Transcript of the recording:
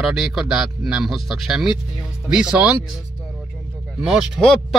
Maradékot, de hát nem hoztak semmit. Viszont most hoppá!